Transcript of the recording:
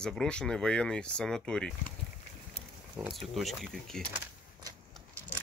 Заброшенный военный санаторий. Вот цветочки какие.